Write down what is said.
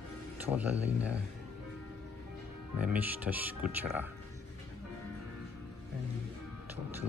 Tortellini Memishtash Kuchara. And tortellini.